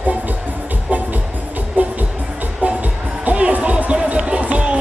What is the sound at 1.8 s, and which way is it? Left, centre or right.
Music, right.